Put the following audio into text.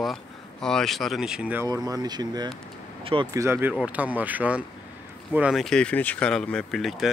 Ağaçların içinde, ormanın içinde çok güzel bir ortam var şu an. Buranın keyfini çıkaralım hep birlikte.